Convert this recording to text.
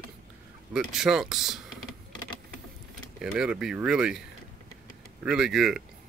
Little chunks, and it'll be really, really good.